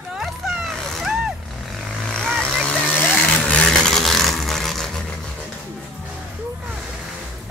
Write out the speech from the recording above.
No, sir.